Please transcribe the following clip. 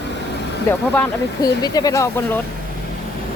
เดี๋ยวพ่อบ้านเอาไปคืนวิจะไปรอบนรถ